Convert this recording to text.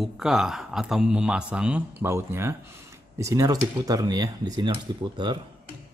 Buka atau memasang bautnya, di sini harus diputar nih ya, di sini harus diputar.